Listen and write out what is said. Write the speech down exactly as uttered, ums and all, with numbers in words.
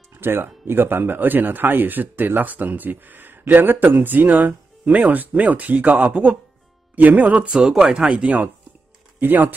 这个一个版本，而且呢，它也是 Deluxe 等级，两个等级呢没有没有提高啊，不过也没有说责怪它一定要一定要。